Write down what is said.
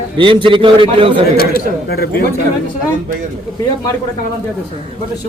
BMC recovery ಇಟ್ಟಿಲ್ಲ sir. PF ಮಾಡಿ ಕೊಡೋಕ್ಕಾಗಲ್ಲ ಅಂತ ಹೇಳ್ತೀವಿ ಸರ್. ಬಟ್.